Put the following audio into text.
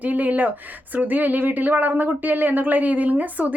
പറ്റിയില്ലല്ലോ, ശ്രുതി വലിയ വീട്ടിൽ വളർന്ന കുട്ടിയല്ലേ എന്നുള്ള രീതിയിൽ ശ്രുതി.